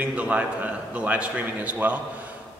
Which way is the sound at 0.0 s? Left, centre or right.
Centre.